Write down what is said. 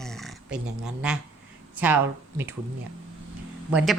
เป็นอย่างนั้นนะ ชาวมิถุนเนี่ย เหมือนจะ